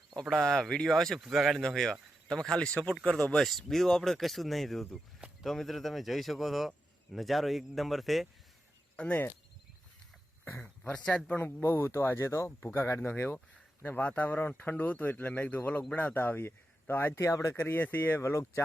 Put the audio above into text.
આપણા વિડીયો આવશે ભૂકા કાઢી નાખે એવા. તમે ખાલી સપોર્ટ કરી દો બસ, બીજું આપણે કશું જ નહીં જોતું. તો મિત્રો, તમે જોઈ શકો છો, નજારો એક નંબર છે અને વરસાદ પણ બહુ હતો આજે તો, ભૂકા કાઢી નાખે એવો, ને વાતાવરણ ઠંડુ હતું એટલે મેં કીધું વ્લોગ બનાવતા આવીએ. તો આજથી આપણે કરીએ છીએ વ્લોગ.